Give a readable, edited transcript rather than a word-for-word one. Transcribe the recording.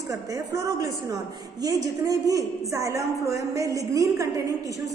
करते हैं फ्लोरोग्लूसिनॉल। ये जितने भी जाइलम फ्लोएम में lignin containing tissues.